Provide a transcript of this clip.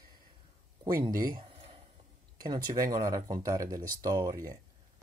Quindi, che non ci vengono a raccontare delle storie.